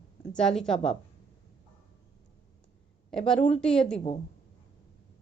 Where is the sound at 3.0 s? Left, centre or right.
Centre.